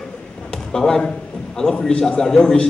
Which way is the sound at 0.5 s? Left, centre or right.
Centre.